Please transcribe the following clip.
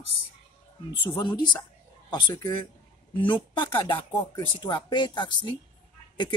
Souvan nou di sa, paske nou pa ka dakò ke sitwayen ap peye taks li e ke.